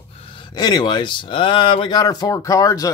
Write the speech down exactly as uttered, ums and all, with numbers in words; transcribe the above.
Anyways, uh, we got our four cards.